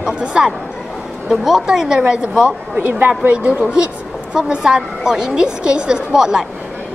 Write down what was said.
Of the sun. The water in the reservoir will evaporate due to heat from the sun, or in this case the spotlight.